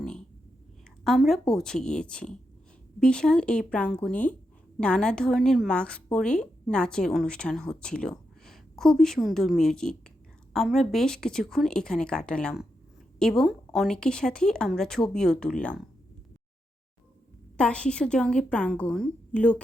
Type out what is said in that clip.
আমরা পৌঁছে গিয়েছি। বিশাল এই প্রাঙ্গণে নানা ধরনের মাস্ক পরে নাচের অনুষ্ঠান হচ্ছিল। খুবই সুন্দর মিউজিক। আমরা বেশ কিছুক্ষণ এখানে কাটালাম এবং অনেকের সাথেই আমরা ছবিও তুললাম। তাশিসোজঙ্গের প্রাঙ্গণ।